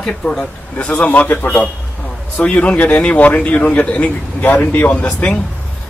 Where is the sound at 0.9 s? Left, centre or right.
Left.